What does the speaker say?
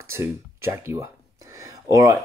II Jaguar. All right.